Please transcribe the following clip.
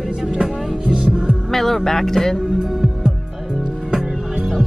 My lower back did.